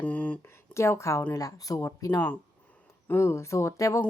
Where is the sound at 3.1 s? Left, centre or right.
Left.